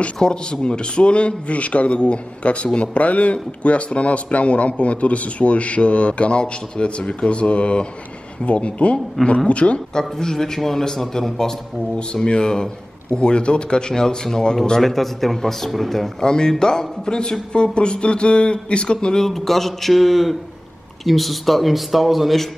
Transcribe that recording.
Хората са го нарисували, виждаш как са го направили, от коя страна спрямо рам паметта да си сложиш каналчетата, деца вика, за водното, маркуча. Както виждаш, вече има нанесена термопаста по самия охладител, така че няма да се налага. Добра ли е тази термопаста според теб? Ами да, по принцип производителите искат, нали, да докажат, че им става за нещо.